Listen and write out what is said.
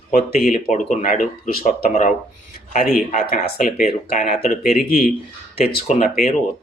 ఒత్తిగిలి పడుకున్నాడు పురుషోత్తమరావు. అది అతని అసలు పేరు. కానీ అతడు పెరిగి తెచ్చుకున్న పేరు.